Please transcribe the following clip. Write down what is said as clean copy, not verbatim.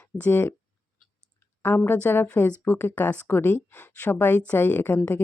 যে আমরা যারা ফেসবুকে কাজ করি সবাই চাই এখান থেকে।